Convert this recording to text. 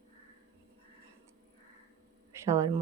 Shawarma.